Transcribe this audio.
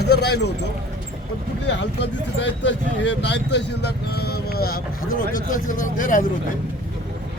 हजर राहिलो होतो, पण कुठली हालचाल दिसली नाही. तशी हे नायब तहसीलदार हजर होते, तहसीलदार गैरहजर होते.